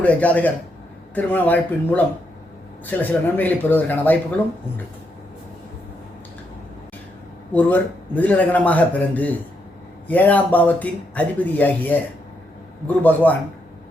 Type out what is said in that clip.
ஜாதகர் திருமண வாழ்ப்பின் மூலம் சில சில நன்மைகளை பெறுவதற்கான வாய்ப்புகளும் உண்டு. ஒருவர் மிதுன லக்னமாக பிறந்து ஏழாம் பாவத்தின் அதிபதியாகிய குரு பகவான்